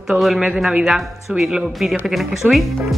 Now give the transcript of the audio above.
Todo el mes de Navidad subir los vídeos que tienes que subir.